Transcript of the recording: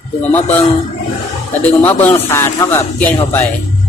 ดึงออกมาเบิง ถ้าดึงออกมาเบิงขาดเท่ากับเปลี่ยนเข้าไป